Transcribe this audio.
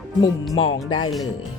มุมมองได้เลย